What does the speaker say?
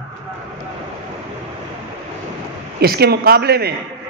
इसके मुकाबले में।